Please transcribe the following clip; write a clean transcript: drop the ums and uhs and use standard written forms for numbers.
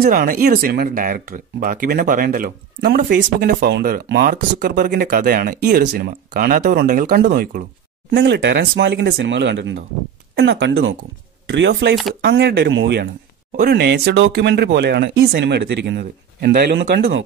ആണ് ഈ ഒരു സിനിമയുടെ ഡയറക്ടർ. ബാക്കി പിന്നെ പറയണ്ടല്ലോ. നമ്മുടെ ഫേസ്ബുക്കിന്റെ ഫൗണ്ടർ മാർക്ക് സുക്കർബർഗിന്റെ കഥയാണ് ഈ ഒരു സിനിമ. കാണാത്തവരുണ്ടെങ്കിൽ കണ്ടു നോക്കിക്കോളൂ. നിങ്ങൾ ടെറൻസ് മാലിക്കിന്റെ സിനിമകൾ കണ്ടിട്ടുണ്ടോ? എന്നാ കണ്ടു നോക്കൂ. Tree of life അങ്ങയുടെ ഒരു മൂവിയാണ്. ഒരു നേച്ചർ ഡോക്യുമെന്ററി പോലെയാണ് ഈ സിനിമ എടുത്തിരിക്കുന്നത്. എന്തായാലും ഒന്ന് കണ്ടു നോക്കൂ.